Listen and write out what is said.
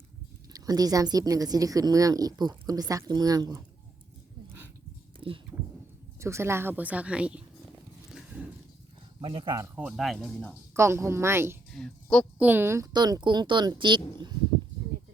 วันที่ 30 นี่ก็สิได้ขึ้นเมืองอีก พุ้น ขึ้นไปซักอยู่เมืองพุ้น สุขศาลาเขาบ่ซักให้ บรรยากาศโคตรได้เลยพี่น้อง กล้องห่มไม้ กกกุง ต้นกุง ต้นจิก